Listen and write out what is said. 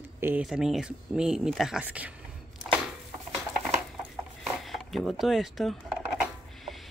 También es mi mitad husky. Yo boto esto.